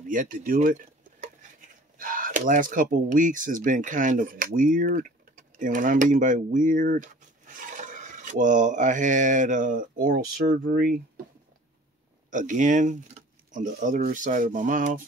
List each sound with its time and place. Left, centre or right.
0.1 s speech: right
12.3 s speech: right